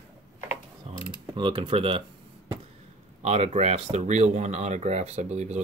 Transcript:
So I'm looking for the autographs, the real one autographs, I believe is what